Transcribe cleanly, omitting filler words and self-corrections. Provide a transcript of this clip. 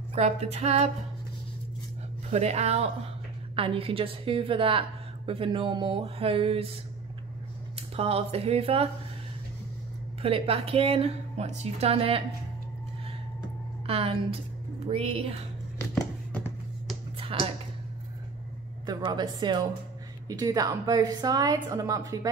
Grab the tab, put it out, and you can just hoover that with a normal hose part of the hoover. Pull it back in once you've done it and re-tag the rubber seal. You do that on both sides on a monthly basis.